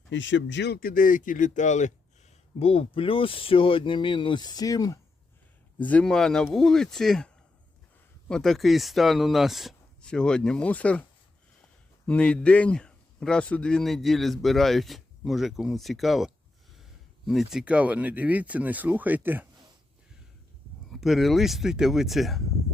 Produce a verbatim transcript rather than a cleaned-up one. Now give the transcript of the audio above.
І ще бджілки деякі літали. Був плюс, сьогодні мінус сім. Зима на вулиці. Отакий стан у нас сьогодні, мусорний день. Раз у дві неділі збирають. Може, кому цікаво. Не цікаво, не дивіться, не слухайте. Перелистуйте ви це.